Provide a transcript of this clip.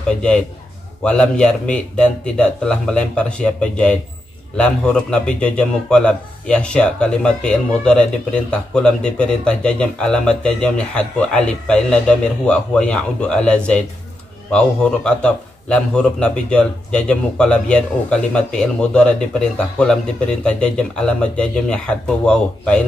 Zaid. Walam yarmi, dan tidak telah melempar siapa Zaid. Lam huruf nafi jazam muqallab, yasha kalimat fi'il mudhari diperintah, kulam diperintah jazam, alamat jazamnya hadfu alif, fa inna dhamir huwa huwa ya'udu ala Zaid. Waw huruf ataf, lam huruf nafi jazam muqallab, yad'u kalimat fi'il mudhari diperintah, kulam diperintah jazam, alamat jazamnya hadfu waw, fa.